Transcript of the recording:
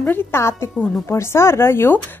राम्ररी तातेको हुनुपर्छ र यो।